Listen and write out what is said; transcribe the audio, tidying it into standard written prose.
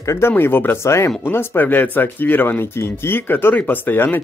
Когда мы его бросаем, у нас появляется активированный TNT, который постоянно